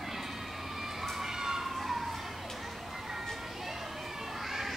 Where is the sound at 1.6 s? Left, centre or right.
Centre.